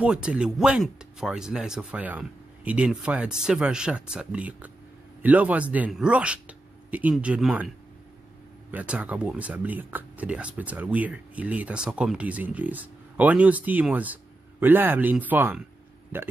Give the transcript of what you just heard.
Reportedly went for his licensed firearm. He then fired several shots at Blake. The lovers then rushed the injured man, we are talking about Mr. Blake, to the hospital where he later succumbed to his injuries. Our news team was reliably informed that the